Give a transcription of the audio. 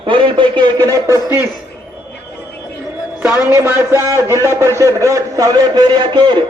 वरील पैकी एक नाही 35. सावंगी म्हाळसा जिल्हा परिषद गट सहाव्या फेरी अखेर.